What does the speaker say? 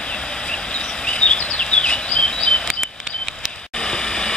(no speech)